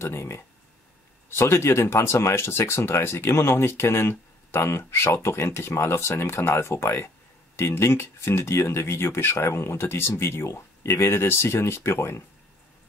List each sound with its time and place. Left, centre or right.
0.0 s speech: left